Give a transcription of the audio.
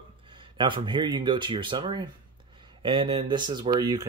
Now from here, you can go to your summary, and then this is where you can